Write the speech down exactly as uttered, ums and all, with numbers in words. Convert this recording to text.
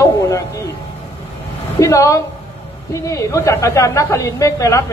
โหนากี้ พี่น้อง ที่นี่รู้จักอาจารย์นครินทร์เมฆไตรรัตน์